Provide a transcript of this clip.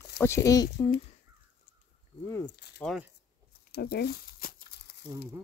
What you eating? Orange. Okay. Mm-hmm.